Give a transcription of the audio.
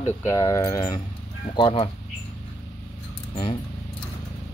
Được một con thôi. Ừ.